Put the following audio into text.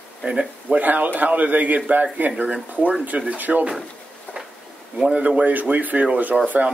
And how do they get back in? They're important to the children. One of the ways we feel is our foundation.